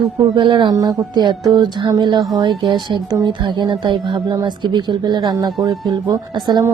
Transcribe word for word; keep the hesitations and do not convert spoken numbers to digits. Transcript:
দুপুরবেলা রান্না করতে এত ঝামেলা হয়, গ্যাস একদমই থাকে না, তাই ভাবলাম আজকে বিকেলবেলা রান্না করে ফেলবো। আসসালামু।